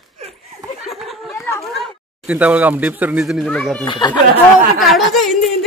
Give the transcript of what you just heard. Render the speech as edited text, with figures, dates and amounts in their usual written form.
ଚିନ୍ତା କର, ଆମ ଡିପ୍ସର ନିଜେ ନିଜେ ଲୋକ।